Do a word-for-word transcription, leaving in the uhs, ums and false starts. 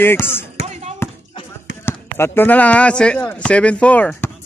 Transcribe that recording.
Six. Tatlo na lang ha. seven four.